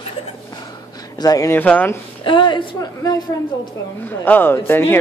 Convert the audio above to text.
Is that your new phone? It's my friend's old phone. But oh, then here.